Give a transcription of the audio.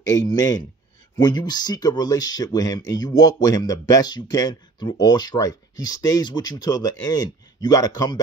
Amen. When you seek a relationship with him and you walk with him the best you can through all strife, he stays with you till the end. You got to come back.